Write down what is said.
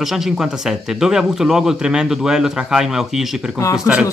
457. Dove ha avuto luogo il tremendo duello tra Akainu e Aokiji per conquistare il